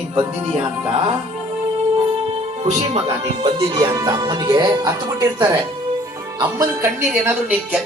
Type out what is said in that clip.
ಬಂದಿದೀಯಾ ಅಂತ ಖುಷಿ ಮಗ, ನೀನ್ ಬಂದಿದೀಯಾ ಅಂತ ಅಮ್ಮನಿಗೆ ಹತ್ತು ಬಿಟ್ಟಿರ್ತಾರೆ. ಅಮ್ಮನ್ ಕಣ್ಣೀರ್ ಏನಾದ್ರೂ ನೀನ್.